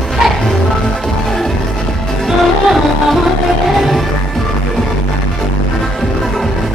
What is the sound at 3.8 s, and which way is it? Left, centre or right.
Music, centre.